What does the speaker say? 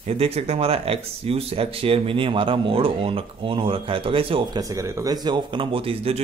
ये देख सकते हैं हमारा use X share mini हमारा मोड ऑन हो रखा है। तो कैसे ऑफ कैसे करें, तो कैसे ऑफ करना बहुत ईजी है। जो।